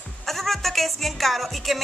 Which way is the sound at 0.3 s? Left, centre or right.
Centre.